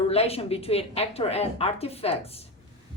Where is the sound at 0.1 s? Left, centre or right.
Centre.